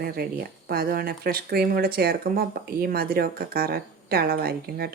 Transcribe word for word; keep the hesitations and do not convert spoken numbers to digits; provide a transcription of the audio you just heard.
റെഡിയാണ്. അപ്പോൾ അതുകൊണ്ട് ഫ്രഷ് ക്രീം കൂടെ ചേർക്കുമ്പോൾ ഈ മധുരമൊക്കെ കറക്റ്റ് അളവായിരിക്കും കേട്ടോ.